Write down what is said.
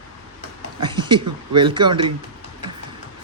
Welcome drink.